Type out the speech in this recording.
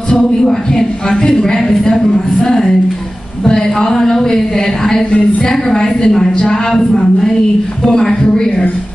Told me I couldn't rap except for my son. But all I know is that I've been sacrificing my jobs, my money for my career.